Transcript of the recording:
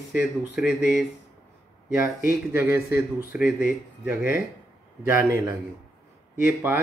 से दूसरे देश या एक जगह से दूसरे जगह जाने लगे। ये 5।